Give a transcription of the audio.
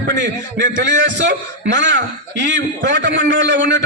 నేను తెలియజేస్తూ మన ఈ కోట మండలంలో ఉన్నటువంటి.